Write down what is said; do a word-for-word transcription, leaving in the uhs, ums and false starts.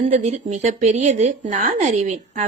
இருந்ததில் மிக பெரியது நான் அறிவேன்.